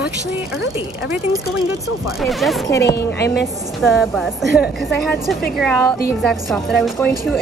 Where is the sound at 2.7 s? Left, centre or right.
Centre.